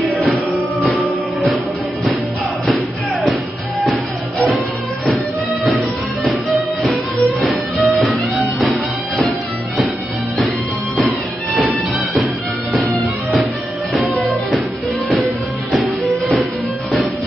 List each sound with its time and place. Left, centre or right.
0.1 s music: centre
2.6 s music: centre
7.3 s music: centre